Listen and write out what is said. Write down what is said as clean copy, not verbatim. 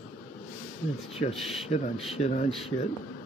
It's just shit on shit on shit.